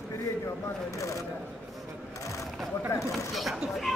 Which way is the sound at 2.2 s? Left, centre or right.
Left.